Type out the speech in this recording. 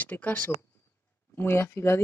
Este caso muy afiladito.